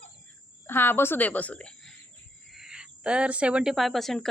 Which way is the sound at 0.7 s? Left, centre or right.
Centre.